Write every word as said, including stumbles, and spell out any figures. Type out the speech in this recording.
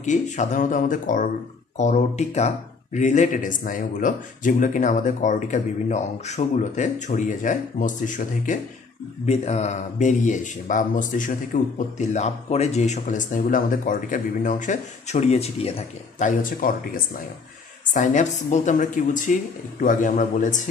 কি? সাধারণত আমাদের করোটিকা রিলেটেড স্নায়ুগুলো, যেগুলো কিনা আমাদের করোটিকার বিভিন্ন অংশগুলোতে ছড়িয়ে যায় মস্তিষ্ক থেকে বেরিয়ে এসে বা মস্তিষ্ক থেকে উৎপত্তি লাভ করে যে সকল স্নায়ুগুলো আমাদের করোটিকার বিভিন্ন অংশে ছড়িয়ে ছিটিয়ে থাকে, তাই হচ্ছে করোটিকা স্নায়ু। সাইন্যাপস বলতে আমরা কি বুঝি? একটু আগে আমরা বলেছি।